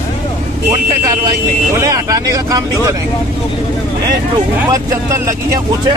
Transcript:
उन पे कार्रवाई नहीं, उन्हें हटाने का काम भी करेंगे। जो ऊपर चद्दर लगी है उसे।